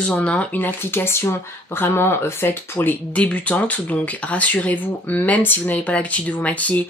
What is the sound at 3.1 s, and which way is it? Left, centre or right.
A woman's voice, left.